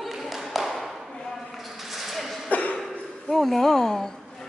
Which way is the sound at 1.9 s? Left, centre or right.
Centre.